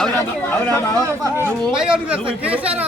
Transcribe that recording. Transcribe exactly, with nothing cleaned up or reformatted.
అవునా అవునా నువ్వు నువ్వు ఇప్పుడు కేసీఆర్.